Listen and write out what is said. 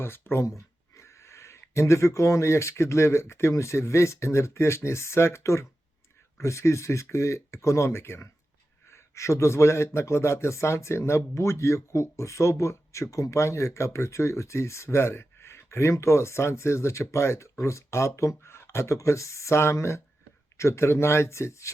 «Газпрому». Ідентифіковано як шкідливі активності весь енергетичний сектор російської економіки, що дозволяють накладати санкції на будь-яку особу чи компанію, яка працює у цій сфері. Крім того, санкції зачіпають Росатом, а також саме 14.